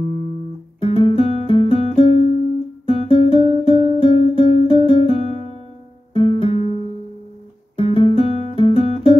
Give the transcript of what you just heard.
(no speech)